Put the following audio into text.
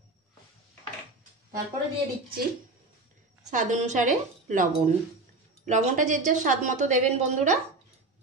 তারপরে দিয়ে দিচ্ছি স্বাদ অনুসারে লবণ। লবণটা যে যার স্বাদ মতো দেবেন বন্ধুরা।